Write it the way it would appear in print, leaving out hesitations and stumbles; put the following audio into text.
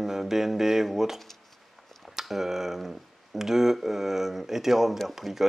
BNB ou autre de Ethereum vers Polygon.